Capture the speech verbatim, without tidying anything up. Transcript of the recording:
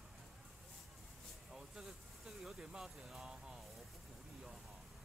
哦，这个这个有点冒险哦，哈，我不鼓励哦，哈。